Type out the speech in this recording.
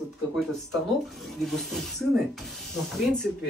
Тут какой-то станок, либо струбцины, но в принципе.